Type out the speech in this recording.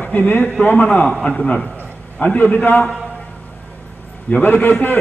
భక్తినే తోమన అంటున్నాడు. అంటే ఏమిటా? ఎవరికైతే